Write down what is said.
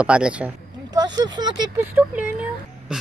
Падлича. Пошел смотреть преступление.